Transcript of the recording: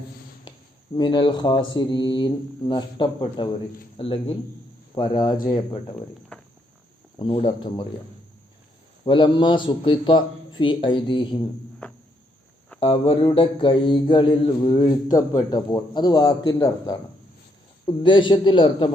മിനൽ ഖാസിരീൻ, നഷ്ടപ്പെട്ടവർ അല്ലെങ്കിൽ പരാജയപ്പെട്ടവർ. ഒന്നുകൂടെ അർത്ഥം പറയാം. വലമ്മ സുഖിത്ത ഫി ഐദീഹിം, അവരുടെ കൈകളിൽ വീഴ്ത്തപ്പെട്ടപ്പോൾ. അത് വാക്കിന്റെ അർത്ഥമാണ്. ഉദ്ദേശ്യത്തിൽ അർത്ഥം.